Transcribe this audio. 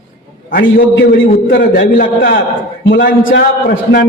आणि योग्य वेळी उत्तरं द्यावी लागतात मुलांच्या प्रश्नांना.